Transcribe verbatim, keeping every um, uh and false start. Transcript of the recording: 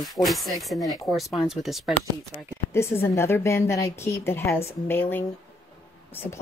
forty-six, and then it corresponds with the spreadsheet. So I can. This is another bin that I keep that has mailing supplies.